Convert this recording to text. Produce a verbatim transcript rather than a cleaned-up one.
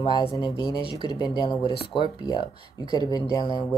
Rising and Venus. You could have been dealing with a Scorpio. You could have been dealing with